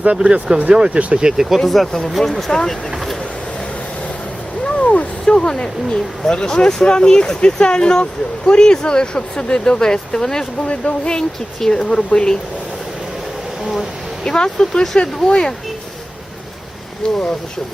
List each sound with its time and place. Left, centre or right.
0.5 s speech: centre
0.9 s speech: right
1.4 s speech: centre
2.5 s speech: centre
4.6 s a sound: left
5.2 s speech: centre
10.7 s speech: left
14.3 s speech: left
17.0 s speech: left